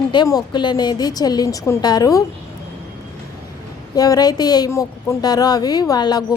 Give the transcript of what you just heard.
అంటే మొక్కులు అనేది చెల్లించుకుంటారు. ఎవరైతే ఏవి మొక్కుకుంటారో అవి వాళ్ళ.